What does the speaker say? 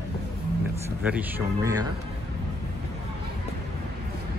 That's very showy, huh?